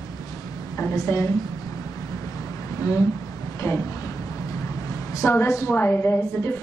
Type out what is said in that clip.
Understand? Okay. So that's why there is a difference.